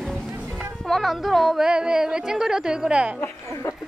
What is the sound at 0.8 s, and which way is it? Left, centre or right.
Music, centre.